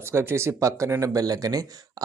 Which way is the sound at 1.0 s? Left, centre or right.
Right.